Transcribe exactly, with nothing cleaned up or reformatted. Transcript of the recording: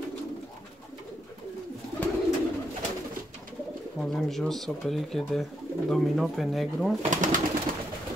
Avem jos o pereche de domino pe negru.